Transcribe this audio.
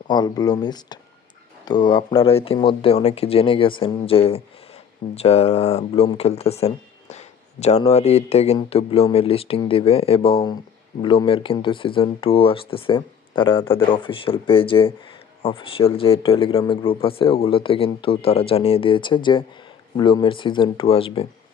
All ব্লুমিস্ট। তো আপনারা ইতিমধ্যে অনেকে জেনে গেছেন যে যারা ব্লুম খেলতেছেন, জানুয়ারিতে কিন্তু ব্লুমের লিস্টিং দিবে এবং ব্লুমের কিন্তু সিজন 2 আসতেছে। তারা তাদের অফিসিয়াল পেজে, অফিসিয়াল যে টেলিগ্রামে গ্রুপ আছে ওগুলোতে কিন্তু তারা জানিয়ে দিয়েছে যে ব্লুমের সিজন 2 আসবে।